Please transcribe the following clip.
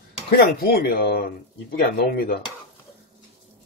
그냥 부으면 이쁘게 안 나옵니다.